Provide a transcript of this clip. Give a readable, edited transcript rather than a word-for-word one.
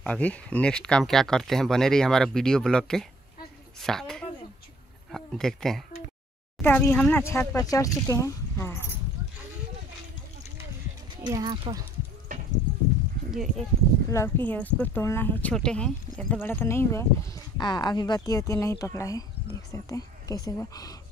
अभी नेक्स्ट काम क्या करते हैं, बने रहिए हमारा वीडियो ब्लॉग के साथ, देखते हैं। तो अभी हम ना छत पर चढ़ चुके हैं। हाँ, यहाँ पर जो एक लौकी है उसको तोड़ना है, छोटे हैं, ज़्यादा बड़ा तो नहीं हुआ। अभी बत्ती वत्ती नहीं पकड़ा है, देख सकते हैं कैसे हुआ।